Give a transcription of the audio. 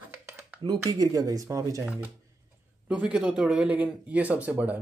Luffy गिर गया guys, माफी चाहेंगे, लूफी के तोते उड़ गए, लेकिन ये सबसे बड़ा है।